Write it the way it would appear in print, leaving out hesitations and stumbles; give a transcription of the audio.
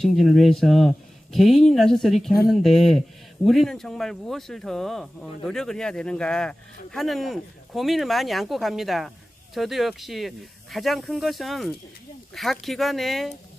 증진을 위해서 개인이 나서서 이렇게 하는데 우리는 정말 무엇을 더 노력을 해야 되는가 하는 고민을 많이 안고 갑니다. 저도 역시 가장 큰 것은 각 기관의